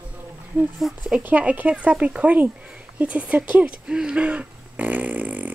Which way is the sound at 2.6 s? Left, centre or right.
Centre.